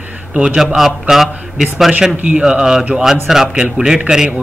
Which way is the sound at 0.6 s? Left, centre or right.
Centre.